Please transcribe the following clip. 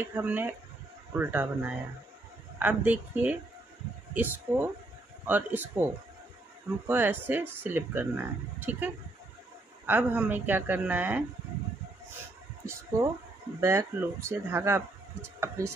एक हमने उल्टा बनाया। अब देखिए इसको और इसको हमको ऐसे स्लिप करना है, ठीक है। अब हमें क्या करना है, इसको बैक लूप से धागा अपनी।